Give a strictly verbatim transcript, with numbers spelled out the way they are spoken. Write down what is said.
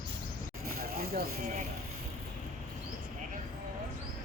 అట్నుంచే వస్తుందండి.